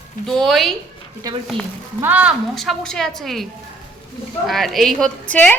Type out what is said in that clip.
দই, এটা আবার কি? মা মশা বসে আছে। আর এই হচ্ছে।